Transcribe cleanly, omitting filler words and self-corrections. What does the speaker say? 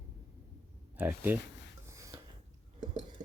Fərqli.